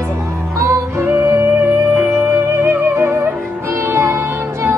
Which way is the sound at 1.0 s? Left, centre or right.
Right.